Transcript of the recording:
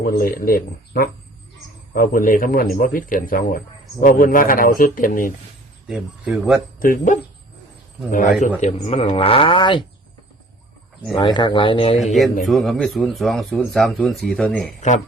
เพิ่นเลขเนาะ ว่าเพิ่นเลขคำนวณนี่บ่ผิดเกินสองงวด ว่าเพิ่นว่าคันเอาชุดเต็มนี่ เต็มถืกเบิด ถืกเบิด หลาย ชุดเต็มมันหลาย หลายคักหลายแน่ เด่นศูนย์ก็มี 02 03 04 เท่านี้ ครับ